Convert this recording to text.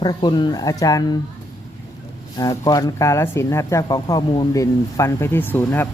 พระคุณอาจารย์ กรกาลสินธุ์นะครับ เจ้าของข้อมูลเด่นฟันไปที่0นะครับ